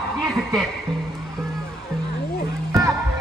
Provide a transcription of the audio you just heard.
27